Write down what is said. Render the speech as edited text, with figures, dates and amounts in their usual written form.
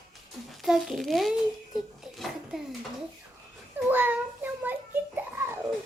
갑자기 띡띡 하다네. 와, 너무 맛있겠다.